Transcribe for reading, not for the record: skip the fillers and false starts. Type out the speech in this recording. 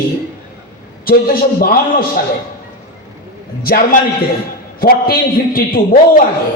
1452 সালে জার্মানিতে, 1452, বহু আগে।